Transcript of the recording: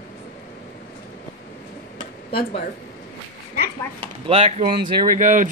That's barf. That's barf. Black ones, here we go.